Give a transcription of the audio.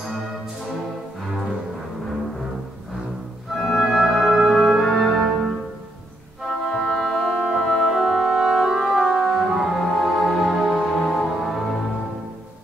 (no speech)